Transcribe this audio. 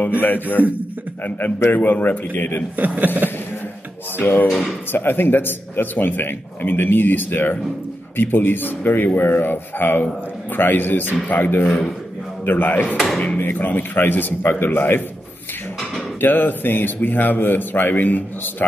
Ledger and very well replicated. So I think that's one thing. I mean, the need is there. People is very aware of how crises impact their life. I mean, the economic crisis impact their life. The other thing is we have a thriving